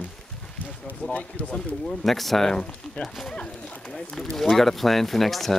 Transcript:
Next time. We got a plan for next time.